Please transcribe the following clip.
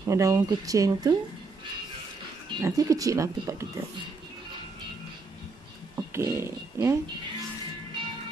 Kalau daun kecil tu, nanti kecil lah ketupat kita. Okey, ya.